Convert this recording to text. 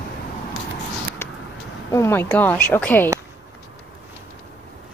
Oh my gosh, okay.